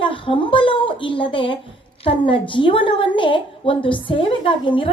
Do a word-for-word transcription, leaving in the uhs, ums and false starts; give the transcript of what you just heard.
ಹಂಬಲವೂ ಇಲ್ಲದೆ ತನ್ನ ಜೀವನವನ್ನೇ ಒಂದು ಸೇವೆಗಾಗಿ ನಿರ.